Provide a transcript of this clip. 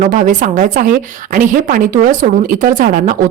मनोभावे सांगायचं आहे आणि हे पाणी तुळस सोडून इतर झाडांना.